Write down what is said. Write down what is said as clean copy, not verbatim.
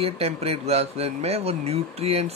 है temperate grassland में, वो न्यूट्रिएंट्स।